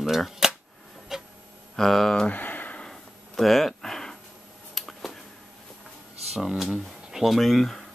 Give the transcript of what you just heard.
There. That. Some plumbing.